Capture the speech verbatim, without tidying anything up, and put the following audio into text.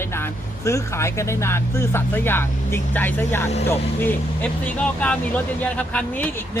ได้นาน ซื้อขายกันได้นาน ซื่อสัตย์สักอย่าง จริงใจสักอย่างจบพี่ เอฟ ซี เก้าเก้า มีรถเยอะแยะครับ คันนี้อีกหนึ่ง